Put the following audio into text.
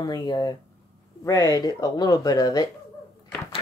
Only read a little bit of it.